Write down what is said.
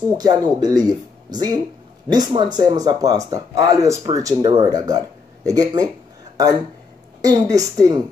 Who can you believe? See? This man say him is a pastor, always preaching the word of God. You get me? And in this thing,